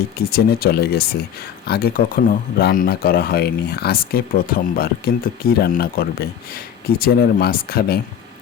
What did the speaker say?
কিচেনে চলে গেছে। আগে কখনো রান্না করা হয়নি, আজকে প্রথমবার। কিন্তু কি রান্না করবে? কিচেনের মাঝখানে।